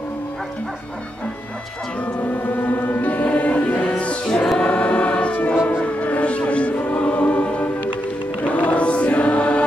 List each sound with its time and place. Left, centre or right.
2.4 s music: left
3.0 s music: left
4.6 s choir: left